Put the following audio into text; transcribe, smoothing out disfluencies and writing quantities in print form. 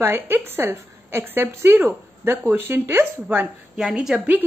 By itself except 0. The quotient is 1. यानी जब भी